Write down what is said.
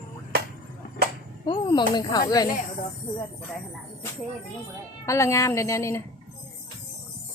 โอ้หมองหนึ่งเขาเอื้อยนี่ แล้วดอกเพื่อนก็ได้ขนาดนี้เท่ยังบ่ได้ พันละงามเดี๋ยวนี้นะ